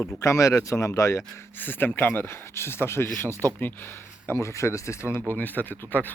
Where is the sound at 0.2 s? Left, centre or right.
Left.